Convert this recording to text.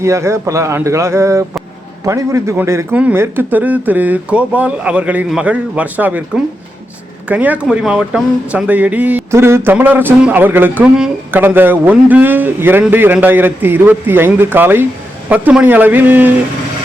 பல ஆண்டுகளாக பணிபுரிந்து கொண்டிருக்கும் மேற்கு தெரு திரு கோபால் அவர்களின் மகள் வர்ஷாவிற்கும் கன்னியாகுமரி மாவட்டம் சந்தையடி திரு தமிழரசன் அவர்களுக்கும் கடந்த 1/2/2025 காலை 10 மணி அளவில்.